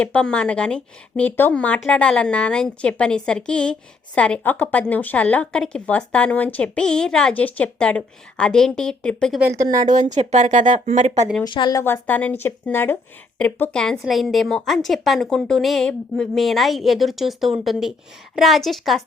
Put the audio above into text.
చెప్పమ్మా అనగానే నీతో మాట్లాడాలన్నానని చెప్పనేసరికి సరే ఒక 10 నిమిషాల్లో అక్కడికి వస్తాను అని చెప్పి రాజేష్ చెప్తాడు. అదేంటి ట్రిప్కి వెళ్తున్నాడు అని చెప్పారు కదా, మరి 10 నిమిషాల్లో వస్తానని చెప్తున్నాడు, ట్రిప్ క్యాన్సిల్ అయిందేమో అని చెప్పి అనుకుంటూనే మీనా ఎదురు చూస్తూ ఉంటుంది. రాజేష్ కాస్త